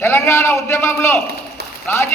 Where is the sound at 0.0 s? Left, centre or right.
Left.